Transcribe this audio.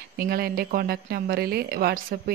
നിങ്ങൾ എന്റെ കോൺടാക്റ്റ് നമ്പറിൽ വാട്സപ്പ്.